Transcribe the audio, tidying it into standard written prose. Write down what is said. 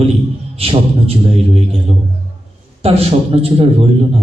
স্বপ্নচূড়ায় রয়ে গেল। তার স্বপ্নচূড়া রইল না।